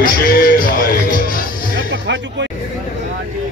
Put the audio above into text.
शेर आएगा।